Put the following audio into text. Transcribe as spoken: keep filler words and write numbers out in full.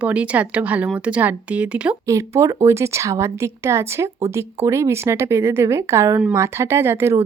পরেই ছাদটা ভালো মতো ঝাড় দিয়ে দিল। এরপর ওই যে ছাওয়ার দিকটা আছে ওদিক করেই বিছানাটা পেতে দেবে, কারণ মাথাটা যাতে রোদ।